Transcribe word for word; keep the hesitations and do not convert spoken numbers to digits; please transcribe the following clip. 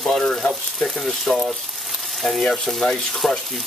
Butter, it helps thicken the sauce, and you have some nice crusty.